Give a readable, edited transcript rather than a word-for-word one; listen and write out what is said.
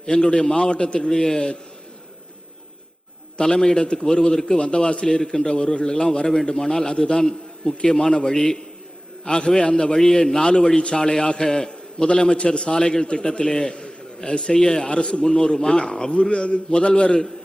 எங்களுடைய மாவட்டத்தினுடைய தலைமையிடத்துக்கு வருவதற்கு வந்தவாசியில் இருக்கின்றவர்களெல்லாம் வர வேண்டுமானால் அதுதான் முக்கியமான வழி. ஆகவே அந்த வழியை 4 வழி சாலையாக முதலமைச்சர் சாலைகள் திட்டத்திலே செய்ய அரசு முன்வருமா? முதல்வர்.